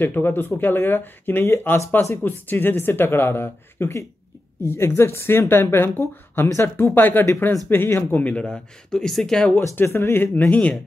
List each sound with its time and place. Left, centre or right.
0.0 s speech: left
6.9 s speech: left; by 9.6 s centre
9.8 s speech: left